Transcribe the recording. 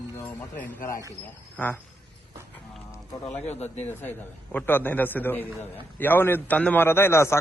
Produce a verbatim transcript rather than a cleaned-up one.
ಒಂದು ಮಾತ್ರ ಎಂಟು ಕರ ಹಾಕಿದೆ. ಹಾಂ. ಟೋಟಲ್ ಆಗಿ ಒಂದು ಹದಿನೈದು ದಿವಸ ಇದಾವೆ. ಒಟ್ಟು ಹದಿನೈದು ಹಸು ಇದು. ಹದಿನೈದು ಇದಾವೆ. ಯಾವ ನೀವು ತಂದು ಮಾರೋದಾ ಇಲ್ಲ?